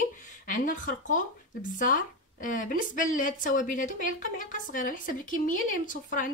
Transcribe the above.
عندنا الخرقوم، البزار. بالنسبة لهاد التوابل هادو معلقه معلقه صغيرة على حسب الكمية اللي متوفرة.